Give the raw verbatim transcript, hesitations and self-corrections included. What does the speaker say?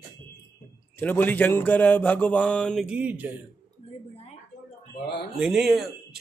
चलो बोली शंकर भगवान की जय। नहीं नहीं।